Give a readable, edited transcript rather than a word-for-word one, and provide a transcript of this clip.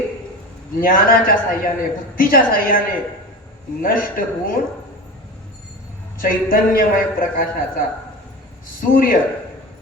ज्ञानाच्या साह्याने, भक्तीच्या साह्याने नष्ट होऊन चैतन्यमय प्रकाशाचा सूर्य.